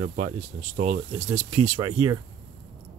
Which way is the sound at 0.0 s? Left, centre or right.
Right.